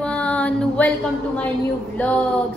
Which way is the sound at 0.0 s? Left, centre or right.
Centre.